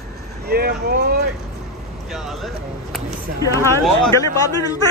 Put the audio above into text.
ये वो क्या हाल है? क्या हाल? गले बाद में मिलते।